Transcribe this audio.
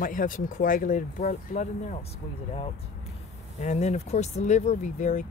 Might have some coagulated blood in there. I'll squeeze it out. And then, of course, the liver, be very